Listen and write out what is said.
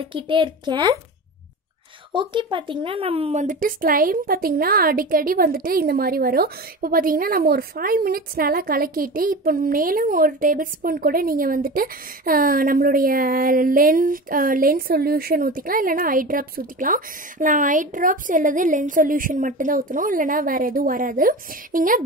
கலக்கிட்டே இருக்கேன். ஓகே, பார்த்தீங்கன்னா நம்ம வந்துட்டு ஸ்லைம் பார்த்தீங்கன்னா அடிக்கடி வந்துட்டு இந்த மாதிரி வரும். இப்போ பார்த்தீங்கன்னா நம்ம ஒரு 5 மினிட்ஸ் நல்லா கலக்கிட்டு இப்போ மேலும் ஒரு டேபிள் ஸ்பூன் கூட நீங்கள் வந்துட்டு நம்மளுடைய லென்ஸ் சொல்யூஷன் ஊற்றிக்கலாம், இல்லைனா ஐ ட்ராப்ஸ் ஊற்றிக்கலாம். நான் ஐ ட்ராப்ஸ் அல்லது லென்ஸ் சொல்யூஷன் மட்டும்தான் ஊற்றணும், இல்லைனா வேறு எதுவும் வராது. நீங்கள்.